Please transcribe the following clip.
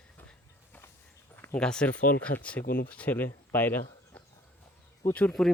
গাছের ফল খাচ্ছে কোনো ছেলে, পায়রা প্রচুর পরিমাণ।